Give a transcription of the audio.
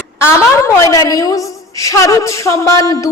আমার ময়না নিউজ শারদ সম্মান।